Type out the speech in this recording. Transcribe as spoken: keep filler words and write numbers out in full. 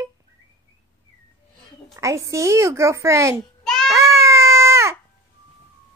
I see you, girlfriend. Ah!